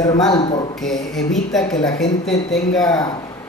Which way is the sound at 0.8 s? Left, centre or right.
Centre.